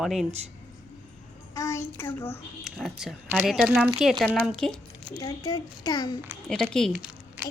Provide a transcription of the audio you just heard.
Orange. আচ্ছা, আর এটার নাম কি? এটার নাম কি? এটা কি?